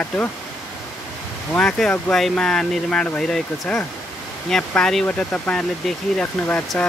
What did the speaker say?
बाटो उहाँकै अगुवाईमा निर्माण भइरहेको छ। यहाँ पारीबाट तपाईहरुले देखिराख्नु भएको छ।